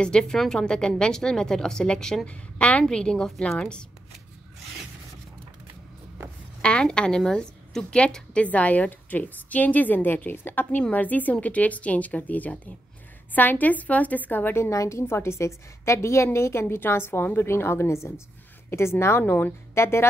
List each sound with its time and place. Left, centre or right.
0.0 s a woman's voice: centre
2.2 s a woman's voice: left; by 3.5 s centre
3.5 s a woman's voice: centre
6.6 s a woman's voice: centre; by 14.6 s left
14.6 s a woman's voice: left
15.0 s a woman's voice: left
19.2 s a woman's voice: left
19.7 s speech: left